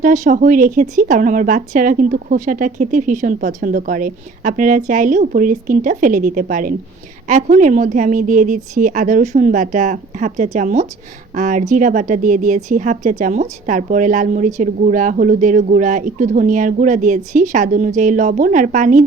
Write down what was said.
সহই রেখেছি, কারণ আমার বাচ্চারা কিন্তু খোসাটা খেতে ভীষণ পছন্দ করে। আপনারা চাইলে উপরের স্কিনটা ফেলে দিতে পারেন। এখন এর মধ্যে আমি দিয়ে দিচ্ছি আদা রসুন বাটা হাফ চা চামচ, আর জিরা বাটা দিয়ে দিয়েছি হাফ চা চামচ। তারপরে লাল মরিচের গুঁড়া, হলুদের গুঁড়া, একটু ধনিয়ার গুঁড়া দিয়েছি, স্বাদ অনুযায়ী লবণ আর পানি।